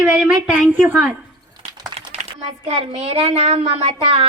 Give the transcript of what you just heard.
Very much. Thank you all. नमस्कार, मेरा नाम ममता।